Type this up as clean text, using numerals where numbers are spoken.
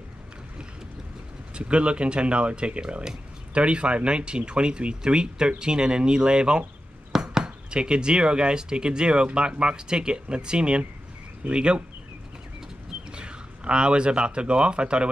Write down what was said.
It's a good looking $10 ticket, really. 35, 19, 23, 3, 13, and an 11. Ticket 0, guys. Ticket 0. Black box ticket. Let's see, man. Here we go. I was about to go off. I thought it